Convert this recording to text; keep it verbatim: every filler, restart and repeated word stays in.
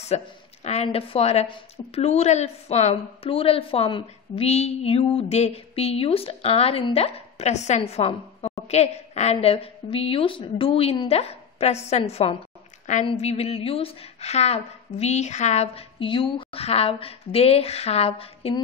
And for plural form, plural form, we, you, they, we used are in the present form. Okay, and uh, we use do in the present form. And we will use have, we have, you have, they have in.